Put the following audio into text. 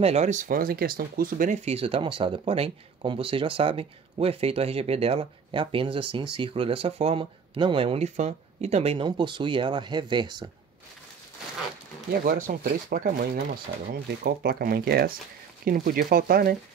Melhores fãs em questão custo-benefício, tá, moçada? Porém, como vocês já sabem, o efeito RGB dela é apenas assim, em círculo dessa forma, não é unifan e também não possui ela reversa. E agora são três placas-mãe, né, moçada? Vamos ver qual placa-mãe que é essa, que não podia faltar, né?